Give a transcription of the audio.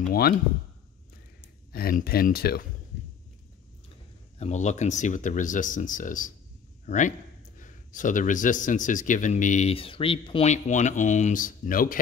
1 and pin 2. And we'll look and see what the resistance is. All right. So the resistance is giving me 3.1 ohms, no